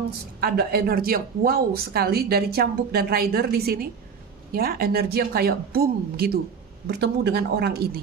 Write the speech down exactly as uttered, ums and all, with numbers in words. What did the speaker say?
Ada energi yang wow sekali dari cambuk dan rider di sini. Ya, energi yang kayak boom gitu, bertemu dengan orang ini.